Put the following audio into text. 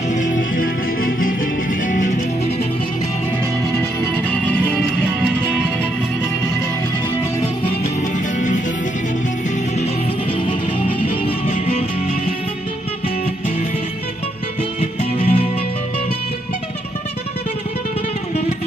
(no speech)